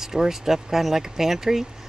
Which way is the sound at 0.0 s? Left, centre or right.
Centre.